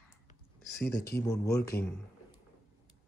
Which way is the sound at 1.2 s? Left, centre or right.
Centre.